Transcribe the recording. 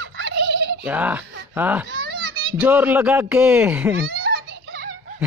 या जोर लगा के।